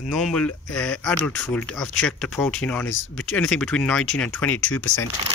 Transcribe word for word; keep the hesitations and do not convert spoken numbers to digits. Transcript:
Normal uh, adult food, I've checked the protein on, is anything between nineteen and twenty-two percent.